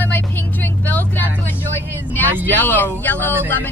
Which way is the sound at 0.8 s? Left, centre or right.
Left.